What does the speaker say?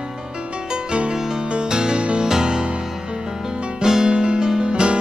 (no speech)